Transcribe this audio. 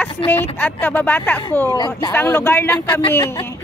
Classmate at kababata ko. Isang lugar lang kami.